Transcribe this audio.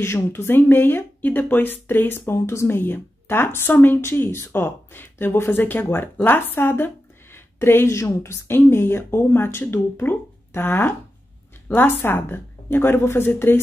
Juntos em meia e depois 3 pontos meia, tá? Somente isso, ó. Então, eu vou fazer aqui agora laçada, 3 juntos em meia ou mate duplo, tá? Laçada. E agora, eu vou fazer 3